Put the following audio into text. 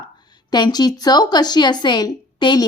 त्यांची चव कशी असेल ते.